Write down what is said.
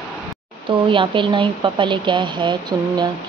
तो यहाँ पे नहीं पापा लेके आया है चुन्ना।